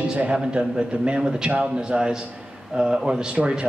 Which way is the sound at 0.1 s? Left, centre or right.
Right.